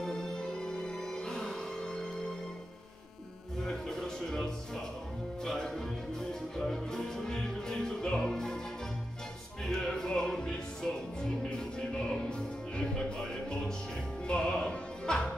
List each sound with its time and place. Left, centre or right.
0.0 s music: centre
3.6 s music: centre
9.7 s music: centre
14.2 s opera: centre